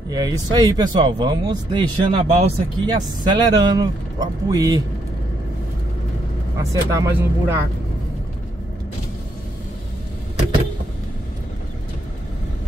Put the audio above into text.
E é isso aí, pessoal. Vamos deixando a balsa aqui e acelerando pro Apuí. Acertar mais um buraco.